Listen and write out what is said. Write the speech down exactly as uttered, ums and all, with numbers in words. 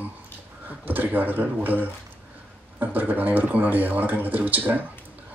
பத்திரிகையாளர்கள், ஊடக நண்பர்கள் அனைவருக்கும் என்னுடைய வணக்கங்களை தெரிவிச்சுக்கிறேன்.